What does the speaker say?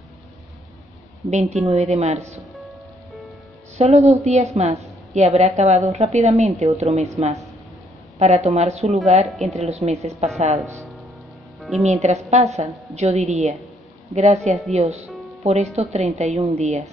29 de marzo. Solo 2 días más y habrá acabado rápidamente otro mes más, para tomar su lugar entre los meses pasados. Y mientras pasa, yo diría, gracias Dios por estos 31 días.